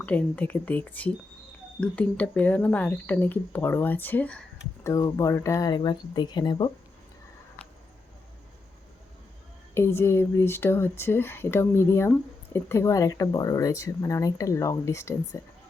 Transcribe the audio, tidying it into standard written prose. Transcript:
Train থেকে দেখছি। দু তিনটা পেরোলাম, আরেকটা নাকি বড় আছে, তো বড়টা আরেকবার দেখে নেব। এই যে ব্রিজটা হচ্ছে, এটাও মিডিয়াম, এর থেকেও আরেকটা বড় রয়েছে, মানে অনেকটা লং ডিস্টেন্সে।